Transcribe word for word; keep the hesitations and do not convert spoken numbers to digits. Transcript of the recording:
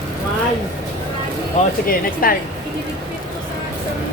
Why? Oh, sige, next time. Iniligpit ko sa isang.